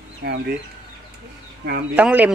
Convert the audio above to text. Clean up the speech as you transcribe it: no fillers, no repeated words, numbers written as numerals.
งามดี งามดี ต้องเล็ม